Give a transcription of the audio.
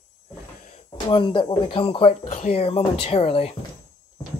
One that will become quite clear momentarily.